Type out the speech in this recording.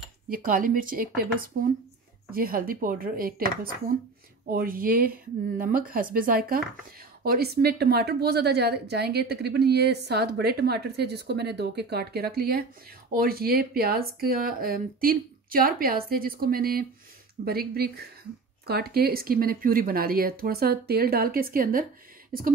ये काली मिर्च 1 टेबलस्पून, ये हल्दी पाउडर 1 टेबलस्पून और ये नमक हस्ब ज़ायका। और इसमें टमाटर बहुत ज़्यादा जाएंगे, तकरीबन ये 7 बड़े टमाटर थे जिसको मैंने धो के काट के रख लिया है। और ये प्याज का 3-4 प्याज थे जिसको मैंने बारीक बारीक काट के इसकी मैंने प्यूरी बना ली है। थोड़ा सा तेल डाल के इसके अंदर इसको।